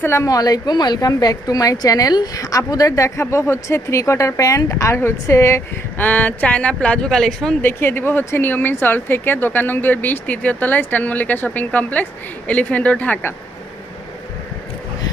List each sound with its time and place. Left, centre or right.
0.0 s a woman's voice: left
0.3 s a woman's voice: left
4.7 s a woman's voice: left
6.0 s speech: left; by 7.5 s centre
7.6 s speech: left